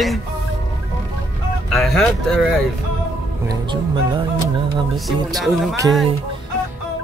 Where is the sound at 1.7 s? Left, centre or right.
Centre.